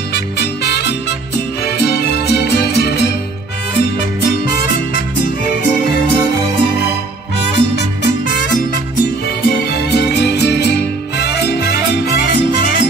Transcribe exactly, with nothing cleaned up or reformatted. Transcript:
(no speech)